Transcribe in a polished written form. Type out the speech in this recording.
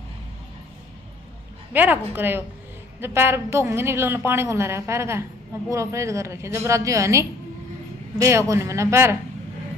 बेरा कुकर हो जब पैर धोऊंगी नहीं, पानी को ला रहा पैर का, मैं पूरा परहेज कर रखे। जब राजी होया नहीं बेया को नहीं मैंने पैर।